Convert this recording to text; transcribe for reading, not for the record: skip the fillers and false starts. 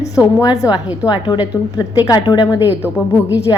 सोमवार जो आहे तो आठवड्यातून प्रत्येक आठवड्यामध्ये येतो, पण भोगी जी